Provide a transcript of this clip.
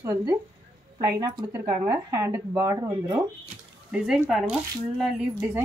வந்து ப்ளைனாக கொடுத்துருக்காங்க. ஹேண்டுக்கு பார்டர் வந்துடும். டிசைன் பாருங்கள், ஃபுல்லாக லீஃப் டிசைன்.